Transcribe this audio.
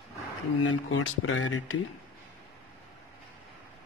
Criminal courts priority.